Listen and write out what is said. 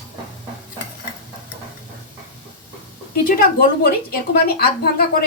কিছুটা গোলমরিচ এরকম আমি আধ ভাঙ্গা করে।